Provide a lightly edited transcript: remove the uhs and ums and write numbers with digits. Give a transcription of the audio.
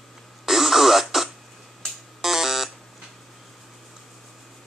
Incorrect.